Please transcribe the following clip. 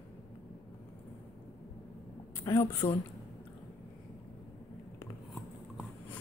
I hope soon.